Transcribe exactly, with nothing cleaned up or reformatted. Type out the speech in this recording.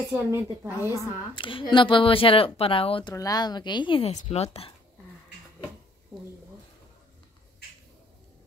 Especialmente para eso. No podemos echar para otro lado porque ahí se explota. Ajá. Uy,